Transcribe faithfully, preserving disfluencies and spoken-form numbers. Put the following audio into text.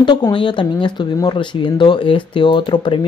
Junto con ella también estuvimos recibiendo este otro premio.